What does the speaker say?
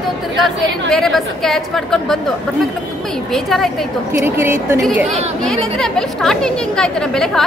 ತಿರ್ಗಾ ಸೇರಿ ಬೇರೆ ಬಸ್ ಕ್ಯಾಚ್ ಮಾಡ್ಕೊಂಡು ಬಂದು ಬರ್ಬೇಕು. ನಮ್ಗೆ ತುಂಬಾ ಬೇಜಾರಾಯ್ತಾಯ್ತು, ಕಿರಿಕಿರಿ ಇತ್ತು ನಿಮ್ಗೆ. ಏನಂದ್ರೆ ಬೆಳಗ್ಗೆ ಸ್ಟಾರ್ಟಿಂಗ್ ಹಿಂಗಾಯ್ತು. ನಾನು ಬೆಳಗ್ಗೆ.